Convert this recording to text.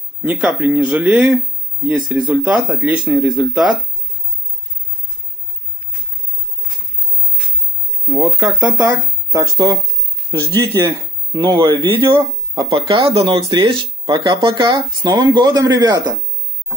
Ни капли не жалею. Есть результат, отличный результат. Вот как-то так. Так что ждите новое видео. А пока, до новых встреч. Пока-пока. С Новым годом, ребята!